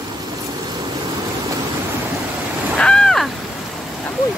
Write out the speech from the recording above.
Ah! Agoy.